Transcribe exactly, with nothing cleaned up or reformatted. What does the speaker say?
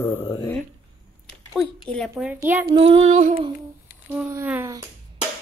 Uy, y la puerta. No, no, no.